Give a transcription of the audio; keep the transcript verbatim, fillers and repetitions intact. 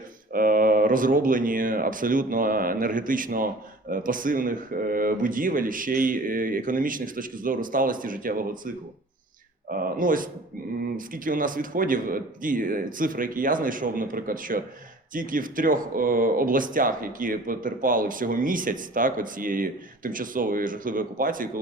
е, розроблені абсолютно енергетично е, пасивних е, будівель, ще й е, економічних з точки зору сталості життєвого циклу. А, Ну ось м, скільки у нас відходів, е, ті е, цифри, які я знайшов, наприклад, що тільки в трьох е, областях, які потерпали всього місяць, так, оцієї тимчасової жахливої окупації, коли